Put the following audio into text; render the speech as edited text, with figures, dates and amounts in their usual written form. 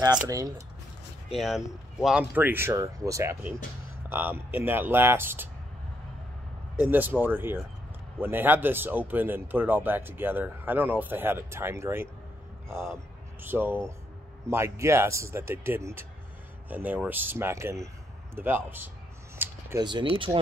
Happening, and well, I'm pretty sure was happening in this motor here. When they had this open and put it all back together, I don't know if they had it timed right. So my guess is that they didn't, and they were smacking the valves. Because in each one